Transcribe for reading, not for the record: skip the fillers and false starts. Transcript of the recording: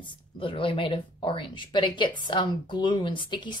It's literally made of orange, but it gets glue and sticky.